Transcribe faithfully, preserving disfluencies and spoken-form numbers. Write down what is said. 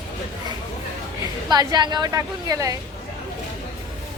माझ्या अंगावर टाकून गेलाय.